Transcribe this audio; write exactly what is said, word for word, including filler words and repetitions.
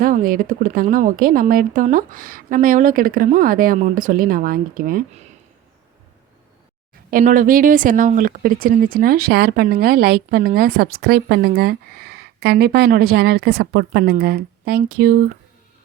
அவங்க எடுத்து கொடுத்தாங்கன்னா ஓகே. நம்ம எடுத்தோன்னா நம்ம எவ்வளோக்கு எடுக்கிறோமோ அதே அமௌண்ட்டு சொல்லி நான் வாங்கிக்குவேன். என்னோடய வீடியோஸ் எல்லாம் உங்களுக்கு பிடிச்சிருந்துச்சுன்னா ஷேர் பண்ணுங்கள், லைக் பண்ணுங்கள், சப்ஸ்கிரைப் பண்ணுங்கள். கண்டிப்பாக என்னோடய சேனலுக்கு சப்போர்ட் பண்ணுங்கள். Thank you.